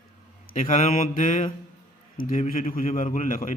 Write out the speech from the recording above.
এখানের মধ্যে যে বিষয়টি খুঁজে বার করে লেখো।